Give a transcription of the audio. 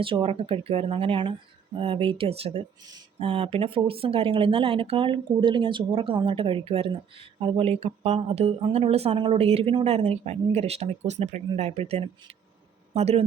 ചോറൊക്കെ കഴിക്കുമായിരുന്നു. അങ്ങനെയാണ് വെയിറ്റ് വെച്ചത്. പിന്നെ ഫ്രൂട്ട്സും കാര്യങ്ങളും, എന്നാലും അതിനേക്കാളും കൂടുതൽ ഞാൻ ചോറൊക്കെ നന്നായിട്ട് കഴിക്കുമായിരുന്നു. അതുപോലെ ഈ കപ്പ, അത് അങ്ങനെയുള്ള സാധനങ്ങളോട്, എരിവിനോടായിരുന്നു എനിക്ക് ഭയങ്കര ഇഷ്ടം. മിക്കൂസിനെ പ്രഗ്നന്റ് ആയപ്പോഴത്തേനും മധുരം.